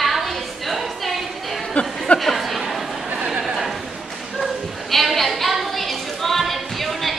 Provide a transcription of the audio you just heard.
Callie is so excited today. Callie. And we have Emily and Siobhan and Fiona.